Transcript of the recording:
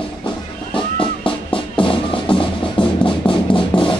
(no speech)